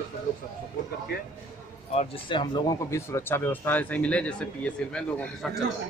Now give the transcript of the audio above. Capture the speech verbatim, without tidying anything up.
सब लोग सब सपोर्ट करके और जिससे हम लोगों को भी सुरक्षा व्यवस्था ऐसे ही मिले जैसे P S L में लोगों के साथ चल रहा है।